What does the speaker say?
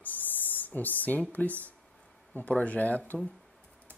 Um simples, um projeto.